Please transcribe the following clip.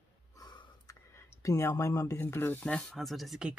Ich bin ja auch manchmal ein bisschen blöd, ne? Also das geht.